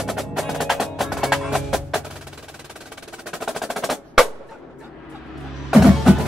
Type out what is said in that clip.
(no speech)